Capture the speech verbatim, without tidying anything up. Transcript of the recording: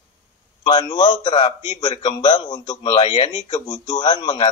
Manual terapi berkembang untuk melayani kebutuhan mengatasi.